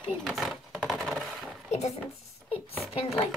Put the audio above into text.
Spins. It doesn't, it spins like.